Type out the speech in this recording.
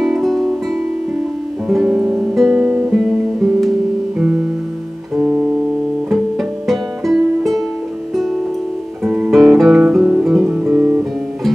(no speech)